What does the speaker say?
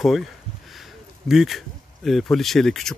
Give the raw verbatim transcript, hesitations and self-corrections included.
Koy. Büyük e, Poliçe ile küçük.